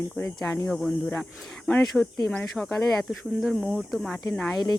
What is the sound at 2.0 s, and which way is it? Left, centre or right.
Speech, centre.